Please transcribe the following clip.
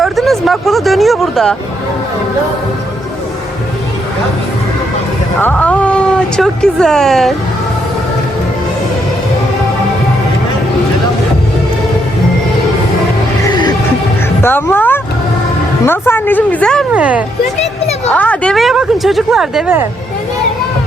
Gördünüz mü? Bak bu da dönüyor burada. Aa, çok güzel. Damla. Nasıl anneciğim, güzel mi? Köpek bile var. Aa, deveye bakın çocuklar, deve. Deve.